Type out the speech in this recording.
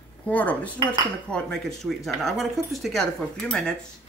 Pour it over. This is what's going to make it sweet and sour. Now I'm going to cook this together for a few minutes.